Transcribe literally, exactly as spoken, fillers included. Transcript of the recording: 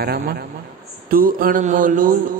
तू अणमोलू।